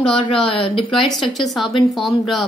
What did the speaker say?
Or diploid structures have been formed.